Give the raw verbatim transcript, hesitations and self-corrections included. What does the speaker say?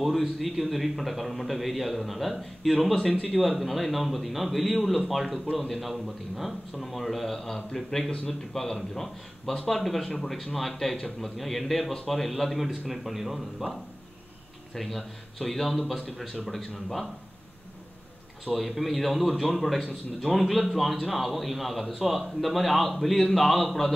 ஒரு சிடி வந்து ரீட் பண்ணுற கரண்ட் மட்டும் வேரி ஆகுறதுனால இது ரொம்ப சென்சிட்டிவாக இருக்கிறனால என்ன ஆகும்னு பார்த்தீங்கன்னா வெளியே உள்ள ஃபால்ட்டு கூட வந்து என்ன ஆகும்னு பார்த்தீங்கன்னா ஸோ நம்மளோட பிரேக்கர்ஸ் வந்து ட்ரிப் ஆக ஆரம்பிச்சிடும். Bus bar differential ப்ரொடெக்ஷனும் act ஆயிடுச்சு அப்படின்னு பார்த்தீங்கன்னா entire bus bar எல்லாத்தையுமே டிஸ்கனெக்ட் பண்ணிடும் நண்பா, சரிங்களா? ஸோ இதான் வந்து bus differential protection நண்பா. ஸோ எப்பயுமே இதை வந்து ஒரு ஜோன் ப்ரொடெக்ஷன்ஸ், இந்த ஜோனுக்குள்ளே ஆனிச்சுன்னா ஆகும், இல்லைன்னா ஆகாது. ஸோ இந்த மாதிரி ஆ வெளியிருந்து ஆகக்கூடாது.